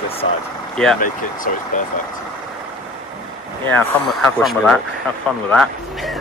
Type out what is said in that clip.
This side. Yeah. And make it so it's perfect. Yeah, have fun with that. Have fun with that.